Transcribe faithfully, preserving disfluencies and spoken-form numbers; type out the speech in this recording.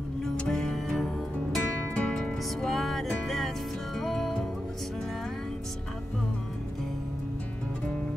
Nowhere. This water that floats lights up on.